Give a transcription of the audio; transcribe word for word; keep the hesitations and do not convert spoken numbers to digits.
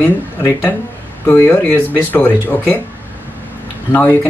Been written to your U S B storage. Okay, now you can.